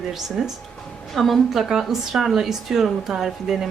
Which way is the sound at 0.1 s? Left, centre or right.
Centre.